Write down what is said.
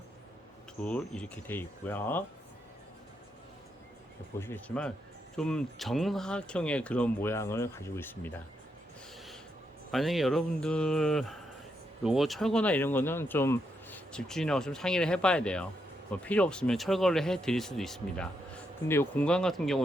둘 이렇게 돼 있고요. 보시겠지만 좀 정사각형의 그런 모양을 가지고 있습니다. 만약에 여러분들 요거 철거나 이런 거는 좀 집주인하고 좀 상의를 해봐야 돼요. 뭐 필요 없으면 철거를 해 드릴 수도 있습니다. 근데 이 공간 같은 경우